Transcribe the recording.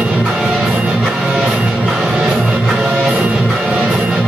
(no speech)